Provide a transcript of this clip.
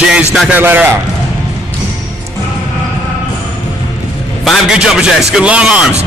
James, knock that ladder out. 5 good jumping jacks, good long arms.